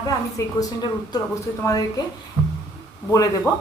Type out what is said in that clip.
আমি সেই কোশ্চেনটার উত্তর অবশ্যই তোমাদেরকে বলে দেবো।